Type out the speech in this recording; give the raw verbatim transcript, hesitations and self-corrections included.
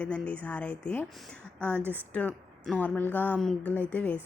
లేదండి ఈసారి అయితే. జస్ట్ నార్మల్గా ముగ్గులు అయితే వేసాను.